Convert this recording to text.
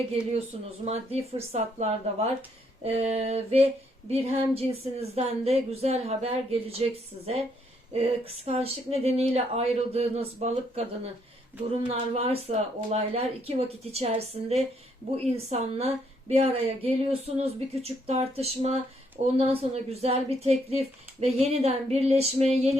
Geliyorsunuz. Maddi fırsatlar da var. Ve bir hem cinsinizden de güzel haber gelecek size. Kıskançlık nedeniyle ayrıldığınız balık kadını durumlar varsa, olaylar iki vakit içerisinde bu insanla bir araya geliyorsunuz. Bir küçük tartışma, ondan sonra güzel bir teklif ve yeniden birleşme, yeni.